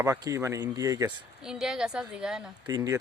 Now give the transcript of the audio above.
বাবা কি মানে ইন্ডিয়ায় গেছে? ইন্ডিয়া গেছে, আর জিগায় না। তো ইন্ডিয়া।